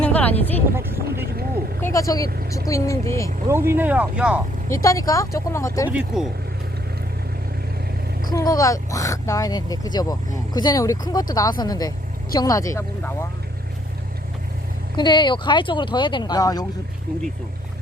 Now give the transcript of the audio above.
있는 건 아니지? 이거 다 주우면 되지 뭐. 그러니까 저기 죽고 있는데. 어, 여기 있네, 야. 야. 있다니까 조그만 것들. 여기도 있고. 큰 거가 확 나와야 되는데, 그죠 뭐. 응. 그 전에 우리 큰 것도 나왔었는데 기억나지? 하다 보면 나와. 근데 여기 가해 쪽으로 더 해야 되는 거 아니야? 야, 여기도 있어.